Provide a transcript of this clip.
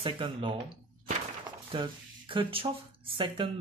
Second law. The Kirchhoff second